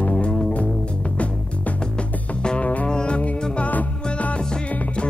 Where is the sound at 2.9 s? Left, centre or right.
Left.